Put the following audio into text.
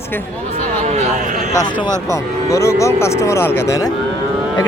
আজকে কাস্টমার কম, গরু কম, কাস্টমার হালকা, তাই না?